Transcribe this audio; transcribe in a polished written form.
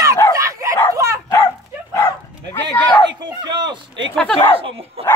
Arrête-toi. Mais viens, gars, aie confiance. Aie confiance en moi.